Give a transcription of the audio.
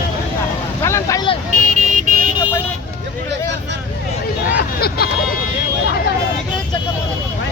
चला ना ताईला.